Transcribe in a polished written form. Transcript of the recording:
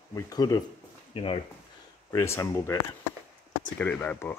We could have, you know, reassembled it to get it there, but